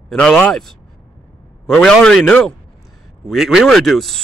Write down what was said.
in our lives where we already knew we were due.